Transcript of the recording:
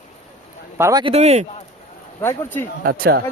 পারবা কি তুমি? ট্রাই করছি। আচ্ছা।